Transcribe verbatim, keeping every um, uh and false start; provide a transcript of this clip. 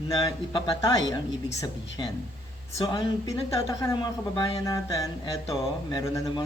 Na ipapatay ang ibig sabihin. So ang pinagtataka ng mga kababayan natin, eto, meron na namang